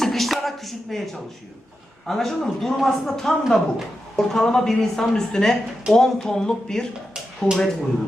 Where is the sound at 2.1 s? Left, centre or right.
Centre.